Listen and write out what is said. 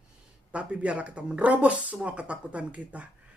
Tapi biarlah kita menerobos semua ketakutan kita.